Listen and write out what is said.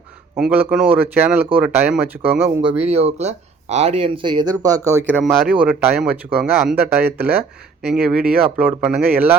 உங்களுக்குன்னு ஒரு சேனலுக்கு ஒரு டைம் வச்சுக்கோங்க. உங்கள் வீடியோவுக்குள்ள ஆடியன்ஸை எதிர்பார்க்க வைக்கிற மாதிரி ஒரு டைம் வச்சுக்கோங்க. அந்த டயத்தில் நீங்கள் வீடியோ அப்லோட் பண்ணுங்கள். எல்லா.